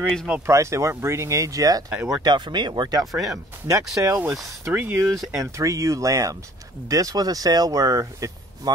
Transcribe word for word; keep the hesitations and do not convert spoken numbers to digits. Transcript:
Reasonable price. They weren't breeding age yet. It worked out for me. It worked out for him. Next sale was three ewes and three ewe lambs. This was a sale where, if long